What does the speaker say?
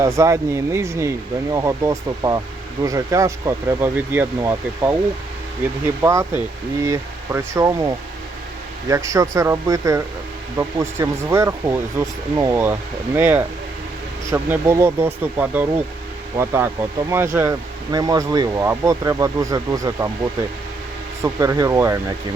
Задній, нижній, до нього доступу дуже тяжко, треба від'єднувати паук, відгибати. І причому, якщо це робити, допустим, зверху, ну, не, щоб не було доступу до рук отак от, то майже неможливо. Або треба дуже-дуже там бути супергероєм якимось.